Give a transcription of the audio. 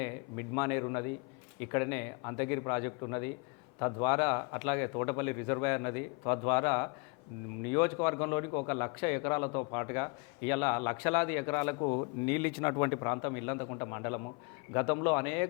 Mid Maneru ఉన్నది, ఇక్కడనే Anthagiri project ఉన్నది. తద్వారా అట్లాగే తోటపల్లి రిజర్వాయర్ ఉన్నది. తద్వారా నియోజకవర్గంలోనికి 1 లక్ష ఎకరాలతో పాటుగా ఇలా లక్షలాది ఎకరాలకు నీళ్ళు ఇచ్చినటువంటి ప్రాంతం ఇల్లంతకుంట మండలము. గతంలో అనేక